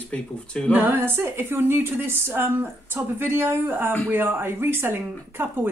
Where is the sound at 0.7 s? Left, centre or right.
Right.